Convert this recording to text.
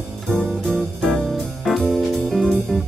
(no speech)